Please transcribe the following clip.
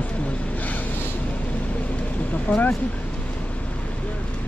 Вот аппаратик.